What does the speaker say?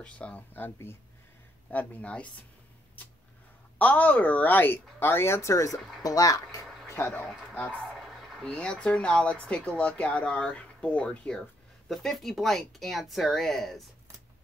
So that'd be nice. All right, our answer is black kettle. That's the answer. Now let's take a look at our board here. The 50 blank answer is